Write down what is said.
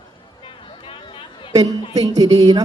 เป็นสิ่งที่ดีเนาะ